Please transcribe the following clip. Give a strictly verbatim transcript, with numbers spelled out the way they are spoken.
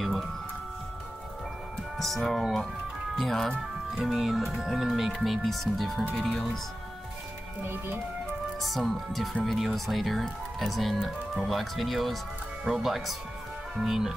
So, yeah, I mean, I'm gonna make maybe some different videos. Maybe. Some different videos later, as in Roblox videos. Roblox, I mean,